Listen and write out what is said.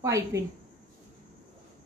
Piping.